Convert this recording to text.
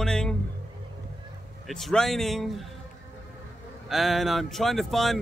Morning. It's raining and I'm trying to find